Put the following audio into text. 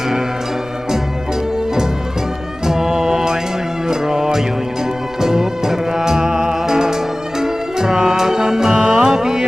คอยรออยู่ทุกครา ปรารถนาเพีย